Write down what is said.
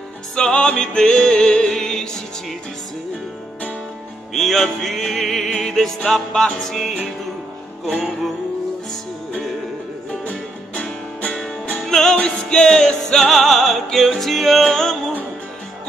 Só me deixe te dizer, minha vida está partindo com você. Não esqueça que eu te amo.